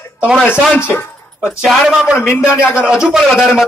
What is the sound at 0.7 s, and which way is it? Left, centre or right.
Music, left.